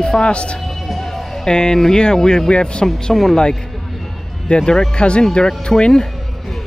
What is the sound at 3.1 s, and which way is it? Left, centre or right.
Speech, centre.